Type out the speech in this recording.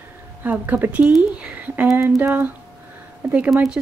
Have a cup of tea, and I think I might just